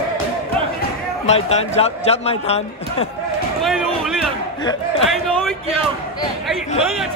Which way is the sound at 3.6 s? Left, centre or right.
Centre.